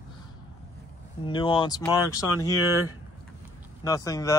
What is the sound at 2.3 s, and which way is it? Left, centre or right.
Speech, left.